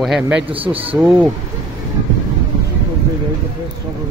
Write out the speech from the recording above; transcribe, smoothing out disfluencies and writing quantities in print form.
O remédio do sussu.